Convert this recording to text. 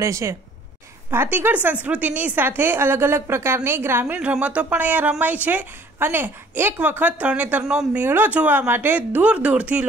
છે. ભાતીગળ સંસ્કૃતિની સાથે અલગ અલગ પ્રકારની ગ્રામીણ રમતો પણ અહીંયા રમાય છે અને એક વખત તરણેતરનો મેળો જોવા માટે દૂર દૂરથી.